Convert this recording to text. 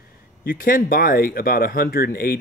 You can buy about 180